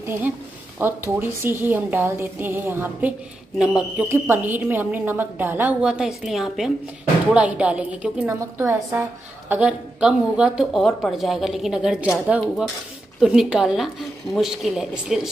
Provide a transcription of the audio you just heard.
हैं और थोड़ी सी ही हम डाल देते हैं यहाँ पे नमक, क्योंकि पनीर में हमने नमक डाला हुआ था इसलिए यहाँ पे हम थोड़ा ही डालेंगे, क्योंकि नमक तो ऐसा है अगर कम होगा तो और पड़ जाएगा, लेकिन अगर ज़्यादा हुआ तो निकालना मुश्किल है, इसलिए।